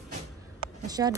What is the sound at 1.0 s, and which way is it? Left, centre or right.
Speech, centre.